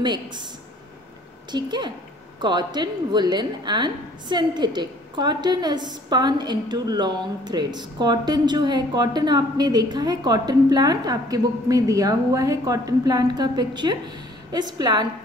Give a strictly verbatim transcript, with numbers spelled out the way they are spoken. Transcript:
Mix, ठीक है, cotton, woolen and synthetic. Cotton is spun into long threads. Cotton जो है, कॉटन आपने देखा है, कॉटन प्लांट आपके बुक में दिया हुआ है, कॉटन प्लांट का पिक्चर। इस प्लांट।